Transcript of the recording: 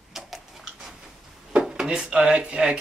And this I